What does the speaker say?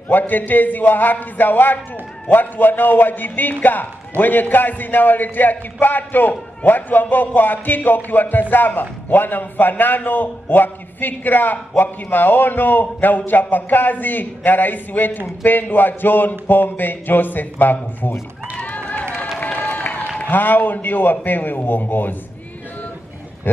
Watetezi wa haki za watu, watu wanaowajibika, wenye kazi inayowaletea kipato, watu ambao kwa hakika ukiwatazama wana mfanano wa kifikra, wa kimaono na uchapakazi na rais wetu mpendwa John Pombe Joseph Magufuli. Hao ndio wapewe uongozi.